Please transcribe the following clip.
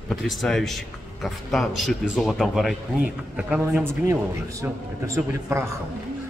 Потрясающий кафтан, шитый золотом воротник. Так оно на нем сгнило уже, все. Это все будет прахом.